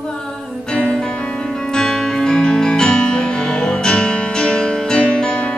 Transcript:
Are God. Thank you, Lord.